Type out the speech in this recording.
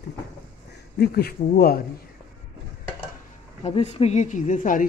खुशबू आ रही है। अब इसमें ये चीज़ें सारी।